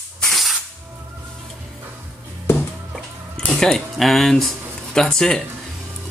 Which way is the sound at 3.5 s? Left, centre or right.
Centre.